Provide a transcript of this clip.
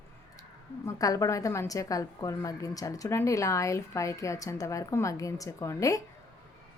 కలపడం అయితే మంచిగా కలుపుకోవాలి, మగ్గించాలి. చూడండి, ఇలా ఆయిల్ పైకి వచ్చేంత వరకు మగ్గించుకోండి.